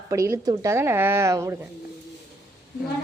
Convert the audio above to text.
அப்படி இழுத்து விட்டா தான் நான் விடுங்க.